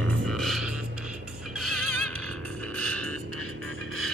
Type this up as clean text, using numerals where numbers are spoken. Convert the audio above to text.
(no speech)